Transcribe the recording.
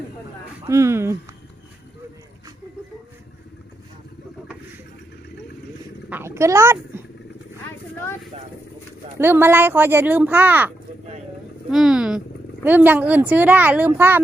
ไปขึ้นรถ ลืมอะไรขออย่าลืมผ้า ลืมอย่างอื่นซื้อได้ ลืมผ้า